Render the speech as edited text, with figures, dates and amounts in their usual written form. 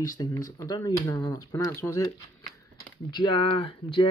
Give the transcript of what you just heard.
These things, I don't even know how that's pronounced, was it? Jiaotu.